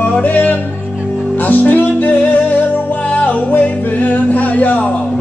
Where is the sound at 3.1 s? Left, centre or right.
Left.